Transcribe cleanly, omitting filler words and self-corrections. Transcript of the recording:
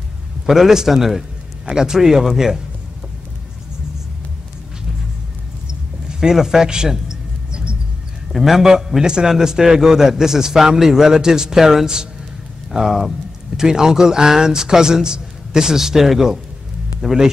Put a list under it. I got three of them here. Feel affection. Remember, we listed under Storgo that this is family, relatives, parents, between uncle, aunts, cousins. This is Storgo, the relationship.